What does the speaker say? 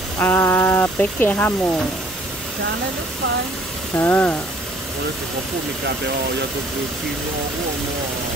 À, bé kia ha mù. Ờ. 我这个不没干表，要做个听我。